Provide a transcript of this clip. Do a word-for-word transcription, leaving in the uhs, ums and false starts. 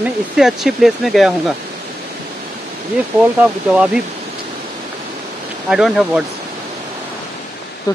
मैं इससे अच्छे प्लेस में गया हूँ। ये फॉल का जवाब ही, I don't have words. तो।